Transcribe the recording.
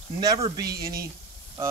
Never be any